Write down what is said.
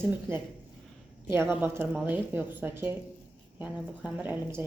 Mütləq yağa batırmalıyıq, yoxsa ki, yəni bu xəmir əlimizə.